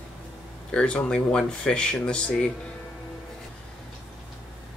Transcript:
There's only one fish in the sea.